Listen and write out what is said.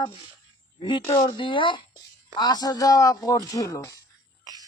ভিতর দিয়ে আসা যাওয়া করছিল।